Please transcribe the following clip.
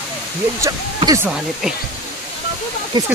ये जब इस वाले पे। किस।